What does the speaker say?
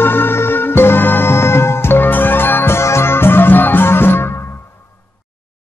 (no speech)